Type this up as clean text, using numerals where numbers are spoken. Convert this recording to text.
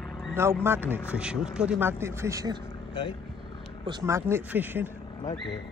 No magnet fishing. What's bloody magnet fishing? Okay. What's magnet fishing? Magnet?